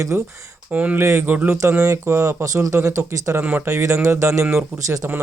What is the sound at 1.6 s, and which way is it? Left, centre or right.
Speech, right.